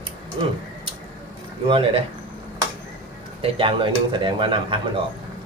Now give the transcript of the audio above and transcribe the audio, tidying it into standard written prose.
นัวเลยเด้ แต่จางหน่อยนึงแสดงว่าน้ำผักมันออก